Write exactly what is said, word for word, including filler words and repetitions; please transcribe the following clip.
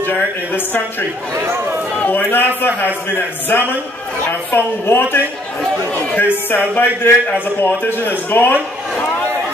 Giant in this country. Owen Arthur has been examined and found wanting. His sell-by date as a politician is gone.